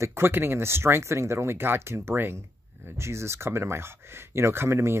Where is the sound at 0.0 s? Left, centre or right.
Right.